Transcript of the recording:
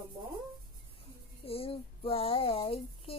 If I.